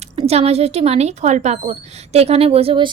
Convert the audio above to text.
জামাই ষষ্ঠী মানেই ফল পাকড়। তো এখানে বসে বসে।